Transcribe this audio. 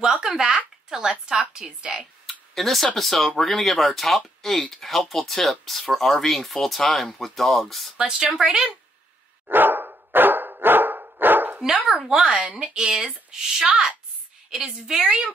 Welcome back to Let's Talk Tuesday. In this episode, we're going to give our top 8 helpful tips for RVing full-time with dogs. Let's jump right in. Number 1 is shots. It is very